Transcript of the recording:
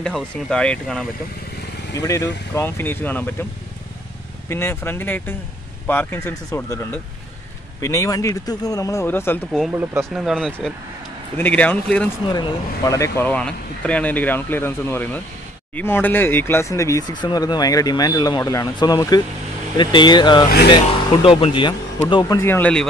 Housing താഴെയായിട്ട് കാണാൻ പറ്റും. ഇവിടെ ഒരു ക്രോം ഫിനിഷ് കാണാൻ പറ്റും. പിന്നെ ഫ്രണ്ടിലായിട്ട് പാർക്കിംഗ് സെൻസസ് കൊടുത്തിട്ടുണ്ട്. പിന്നെ ഈ വണ്ടി എടുത്ത് നോക്കുമ്പോൾ നമ്മൾ ഓരോ സ്ഥലത്ത് പോകുമ്പോഴുള്ള പ്രശ്നം എന്താണെന്ന് വെച്ചാൽ ഇതിന്റെ ഗ്രൗണ്ട് ക്ലിയറൻസ് എന്ന് പറയുന്നത് വളരെ കുറവാണ്. ഇത്രയാണ് ഇതിന്റെ ഗ്രൗണ്ട് ക്ലിയറൻസ് എന്ന് പറയുന്നത്. ഈ മോഡൽ ഈ ക്ലാസ്സിന്റെ V6 എന്ന് പറയുന്നത് ഭയങ്കര ഡിമാൻഡുള്ള മോഡലാണ്. സോ നമുക്ക് ഇതിന്റെ ഹുഡ് ഓപ്പൺ ചെയ്യാം. ഹുഡ് ഓപ്പൺ ചെയ്യാനുള്ള ലിവർ.